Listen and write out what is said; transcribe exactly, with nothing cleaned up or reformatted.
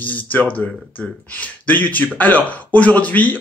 Visiteurs de, de, de YouTube. Alors, aujourd'hui,